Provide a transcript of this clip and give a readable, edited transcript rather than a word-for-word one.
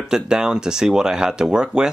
Stripped it down to see what I had to work with.